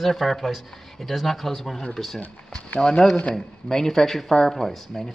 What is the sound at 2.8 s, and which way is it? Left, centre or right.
Speech, centre.